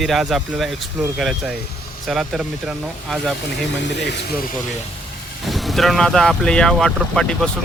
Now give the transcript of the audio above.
आज आपल्याला एक्सप्लोअर करायचं आहे. चला तर मित्रांनो, आज आपण हे मंदिर एक्सप्लोअर करूया. मित्रांनो, आता आपल्या या वॉटर पार्टीपासून.